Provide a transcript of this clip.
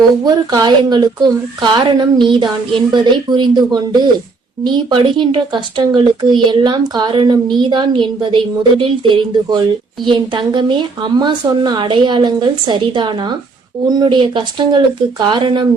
ஒவ்வொரு காயங்களுக்கும் காரணம் நீதான் என்பதை புரிந்து கொண்டு நீ படுகின்ற கஷ்டங்களுக்கு எல்லாம் காரணம் நீதான் என்பதை முதலில் தெரிந்து கொள். என் தங்கமே, அம்மா சொன்ன அடையாளங்கள் சரிதானா? உன்னுடைய கஷ்டங்களுக்கு காரணம்.